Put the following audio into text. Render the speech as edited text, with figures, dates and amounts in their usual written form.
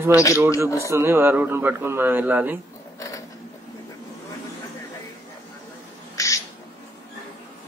మనకి రూట్ చూపిస్తుంది, ఆ రూట్ను పట్టుకొని మనం వెళ్ళాలి.